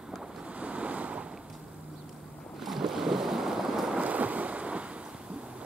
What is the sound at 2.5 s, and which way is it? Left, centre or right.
Boat, centre.